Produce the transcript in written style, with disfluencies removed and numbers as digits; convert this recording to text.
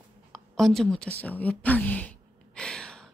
완전 못 잤어요. 옆방에.